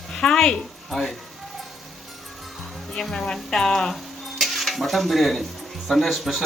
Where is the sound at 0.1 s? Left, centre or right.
Centre.